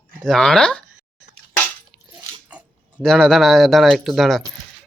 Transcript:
দাঁড়া দাঁড়া দাঁড়া দাঁড়া, একটু দাঁড়া।